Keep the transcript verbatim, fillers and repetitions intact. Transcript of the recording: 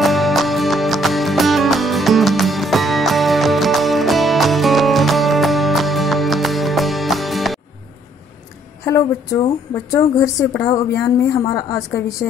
Hello बच्चों बच्चों घर से पढ़ाओ अभियान में हमारा आज का विषय।